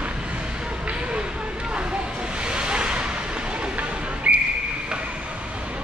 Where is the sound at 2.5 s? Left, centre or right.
Right.